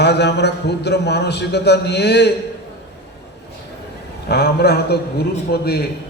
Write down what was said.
আজ আমরা ক্ষুদ্র মানসিকতা নিয়ে আমরা হয়তো গুরুর পদে।